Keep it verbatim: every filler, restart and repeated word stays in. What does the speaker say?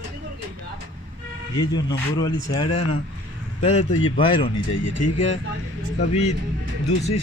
ये जो नंबर वाली साइड है ना, पहले तो ये बाहर होनी चाहिए, ठीक है। कभी दूसरी।